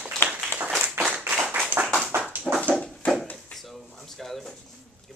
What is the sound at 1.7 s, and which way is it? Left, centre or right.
Tap, right.